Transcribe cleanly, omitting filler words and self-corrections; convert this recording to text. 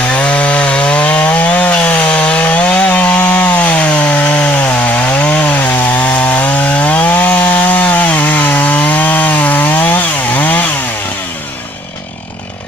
(no speech)